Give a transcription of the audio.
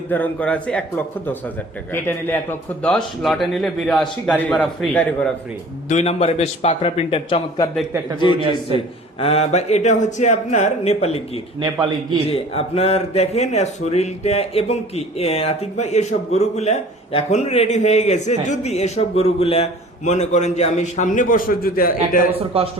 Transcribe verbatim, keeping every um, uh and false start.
নির্ধারণ করা আছে এক লক্ষ দশ হাজার টাকা। কেটে নিলে এক লক্ষ দশ, লটে নিলে বিরাশি, গাড়ি ভাড়া ফ্রি। গাড়ি ভাড়া ফ্রি। দুই নম্বরে বেশ পাকড়া প্রিন্টের চমৎকার দেখতে একটা গরু নিয়ে আসছেন। বা এটা হচ্ছে আপনার নেপালি গির। নেপালি গির। জি, আপনার দেখেন আহ, শরীরটা এবং কি এ, আতিক ভাই, এসব গরুগুলা এখন রেডি হয়ে গেছে। হ্যাঁ। যদি এসব গরুগুলা মনে করেন যে আমি সামনে বছর যদি এটা এটা বছর কষ্ট।